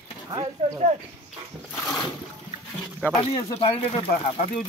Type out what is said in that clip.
পানি আছে, পানি হাতা দিয়ে।